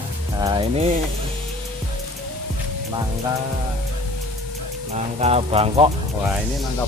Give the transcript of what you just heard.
Nah, ini nangka Bangkok. Wah, ini nangka.